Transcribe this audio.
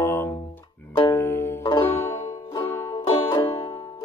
Mi.